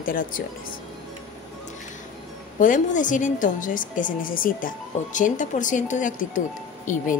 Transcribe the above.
Interacciones. Podemos decir entonces que se necesita 80% de actitud y